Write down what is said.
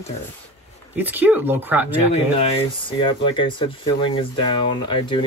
It's cute, little crop jacket. Really nice. Yep, like I said, filling is down. I do